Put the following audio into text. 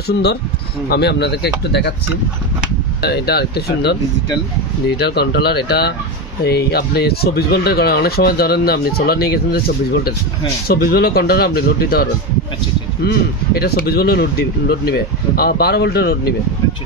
সুন্দর, আমি আপনাদেরকে একটু দেখাচ্ছি। এটা আরেকটা সুন্দর digital digital controller. এটা এই আপনি 24 ভোল্টের করেন, অনেক সময় ধরেন না আপনি সোলার নিয়ে গেছেন যে 24 ভোল্টের, 24 ভোল্টের কন্ট্রোলার আপনি লোড দিতে পারবেন। আচ্ছা আচ্ছা। এটা 24 ভোল্টের লোড নিবে, আর 12 ভোল্টের লোড নিবে।